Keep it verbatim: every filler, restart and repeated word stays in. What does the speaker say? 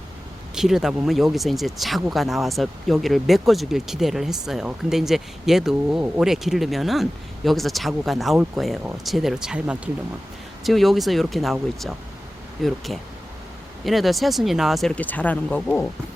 기르다 보면 여기서 이제 자구가 나와서 여기를 메꿔주길 기대를 했어요. 근데 이제 얘도 오래 기르면은 여기서 자구가 나올 거예요. 제대로 잘만 기르면. 지금 여기서 이렇게 나오고 있죠. 요렇게. 얘네들 새순이 나와서 이렇게 자라는 거고.